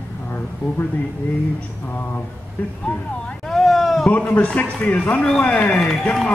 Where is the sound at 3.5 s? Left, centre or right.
Centre.